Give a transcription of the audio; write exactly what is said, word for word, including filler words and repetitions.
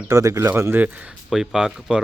கட்டுறதுக்குள்ள வந்து போய் பார்க்க போகிறோம்.